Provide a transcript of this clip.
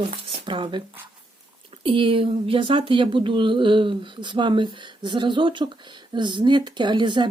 Справи. І в'язати я буду з вами зразочок з нитки Alize.